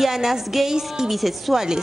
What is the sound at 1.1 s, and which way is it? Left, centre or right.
Speech, centre.